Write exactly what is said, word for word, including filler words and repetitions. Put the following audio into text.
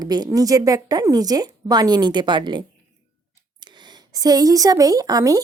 নিজের ব্যাগটা নিজে বানিয়ে নিতে পারলে। সেই হিসাবেই আমি।